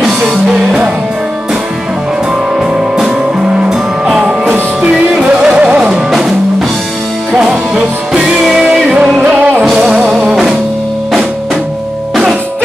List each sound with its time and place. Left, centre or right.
0.0 s music: centre
4.0 s music: centre
5.4 s music: centre
7.3 s music: centre
9.2 s music: right
9.7 s music: centre